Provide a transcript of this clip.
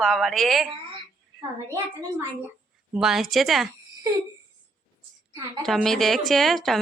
বাবারে, বাঁচছে তা। টমি দেখছে।